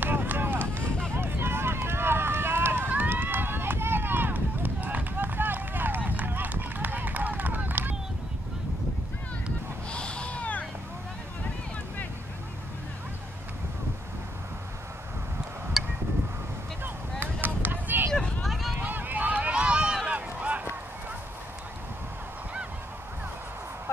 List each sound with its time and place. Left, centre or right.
0.0 s run: right
9.8 s a sound: centre
15.8 s a sound: centre
16.8 s vehicle: right
18.4 s run: centre
18.8 s run: right